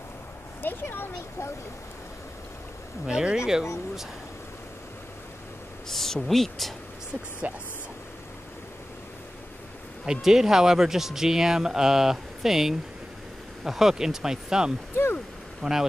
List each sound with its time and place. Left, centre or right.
0.6 s speech: left
3.1 s speech: centre
5.9 s speech: centre
7.4 s speech: right
10.0 s speech: centre